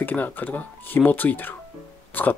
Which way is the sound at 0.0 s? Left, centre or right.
Left.